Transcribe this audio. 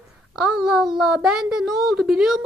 Allah Allah, ben de ne oldu biliyor musun?